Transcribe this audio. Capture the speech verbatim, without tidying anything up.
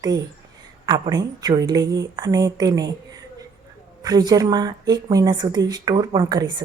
તે આપણે જોઈ લઈએ અને તેને ફ્રીઝરમાં એક મહિના સુધી સ્ટોર પણ કરી શકીએ.